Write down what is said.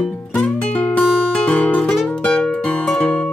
(no speech)